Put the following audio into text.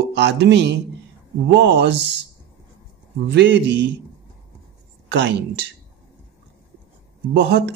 आदमी, was very kind, बहुत।